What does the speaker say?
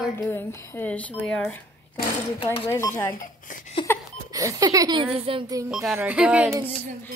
What we're doing is we are going to be playing laser tag. I ran into something. We got our guns.